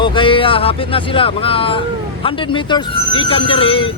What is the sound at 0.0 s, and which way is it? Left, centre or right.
Speech, centre.